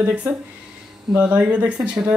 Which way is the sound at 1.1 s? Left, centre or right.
Centre.